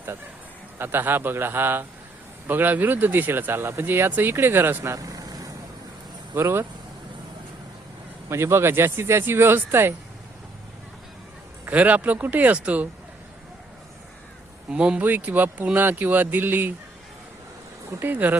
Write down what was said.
आता हा बगळा विरुद्ध दिशेला चालला, म्हणजे याचं इकडे घर असणार, बरोबर? म्हणजे बघा, जास्ती त्याची व्यवस्था आहे. घर आपलं कुठेही असतो, मुंबई किंवा पुणा किंवा दिल्ली, कुठेही घर.